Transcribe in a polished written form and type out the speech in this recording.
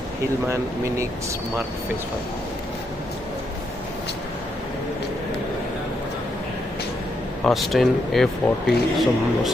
Hillman Minx Mark Phase 5. Austin A40. So.